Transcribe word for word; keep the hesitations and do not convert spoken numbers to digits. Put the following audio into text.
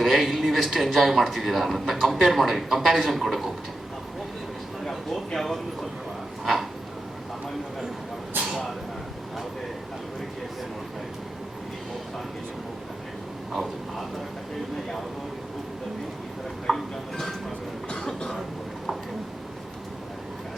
ಇಲ್ಲಿ ನೀವೆಷ್ಟು ಎಂಜಾಯ್ ಮಾಡ್ತಿದ್ದೀರಾ ಅನ್ನೋದನ್ನ ಕಂಪೇರ್ ಮಾಡೋ ಕಂಪ್ಯಾರಿಸನ್ ಕೊಡೋಕೆ ಹೋಗ್ತೀವಿ. ಫೋಕ್ ಯಾವಾಗಲೂ ಸ್ವಲ್ಪ ಹಾಂ. ಸಾಮಾನ್ಯವಾಗಿ ಅದನ್ನ ಅದನ್ನ ಯಾವುದೇ ಕಲಬೆರಕೆಯಲ್ಲದೆ ನೋಡ್ತಾ ಇದ್ವಿ. ಈ ಫೋಕ್ ಸಾಂಗ್, ಇಲ್ಲಿ ಫೋಕ್ ಕತೆ. ಹೌದು. ಆ ಥರ ಕಥೆಗಳನ್ನ ಯಾವುದೋ ಒಂದು ರೂಪದಲ್ಲಿ ಈ ಥರ ಕ್ರೈಮ್ ಜಾನರ್ ಸಿನಿಮಾಗಳಲ್ಲಿ.